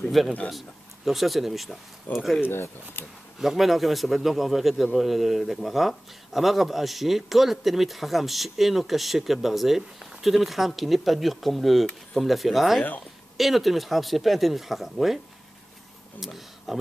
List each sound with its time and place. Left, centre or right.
0.2 s speech: centre
2.4 s speech: left
3.3 s speech: centre
16.2 s speech: centre